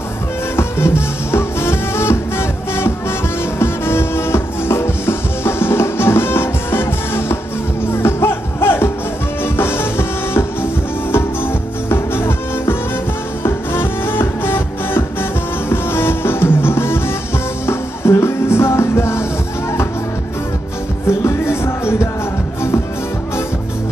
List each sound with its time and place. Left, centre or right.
0.6 s music: left
21.1 s music: left